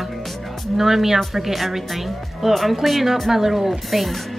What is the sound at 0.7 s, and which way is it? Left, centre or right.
Speech, centre.